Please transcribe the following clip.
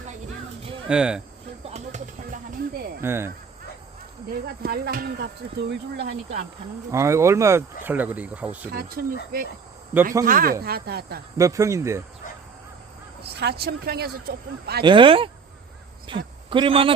이랬는데 예. 그것도 아무것도 팔라 하는데 예. 내가 달라 하는 값을 덜 줄라 하니까 안 파는 거지. 아, 얼마 팔라 그래, 이거 하우스를? 4,600. 몇 아니, 평인데? 다. 몇 평인데? 4,000평에서 조금 빠져. 예? 그래만한.